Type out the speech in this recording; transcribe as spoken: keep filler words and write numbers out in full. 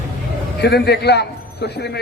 সেদিন দেখলাম সোশ্যাল।